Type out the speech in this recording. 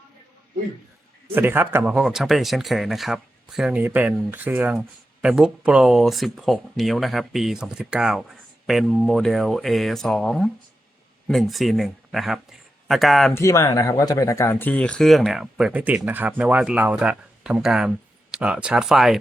สวัสดีครับ กลับมาพบกับช่างเป้อีกเช่นเคยนะครับ เครื่องนี้เป็นเครื่อง MacBook Pro 16 นิ้วนะครับ ปี 2019 เป็นโมเดล A2141 นะครับ อาการที่มานะครับก็จะเป็นอาการที่เครื่องเนี่ยเปิดไม่ติดนะครับ ไม่ว่าเราจะทำการ ชาร์จไฟ